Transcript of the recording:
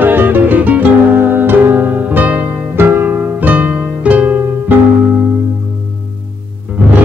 Emigra.